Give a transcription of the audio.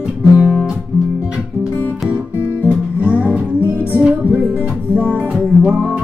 I need to breathe, I want.